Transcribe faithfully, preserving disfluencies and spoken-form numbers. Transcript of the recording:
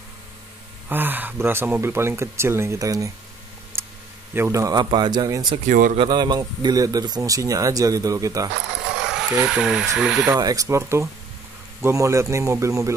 Ah, berasa mobil paling kecil nih kita ini. Ya udah nggak apa-apa, jangan insecure karena memang dilihat dari fungsinya aja gitu loh kita. Oke, tunggu sebelum kita explore tuh, gue mau lihat nih mobil-mobil.